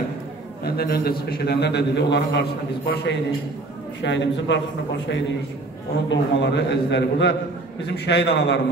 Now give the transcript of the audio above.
Məndən öncə çıxış edənlər də dedi, onların qarşısında biz baş əyirik, şəhidimizin qarşısında baş əyirik, onun doğmaları, əzizləri. Burada bizim şəhid analarımız.